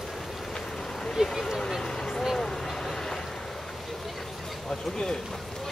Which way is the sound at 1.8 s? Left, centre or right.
Left.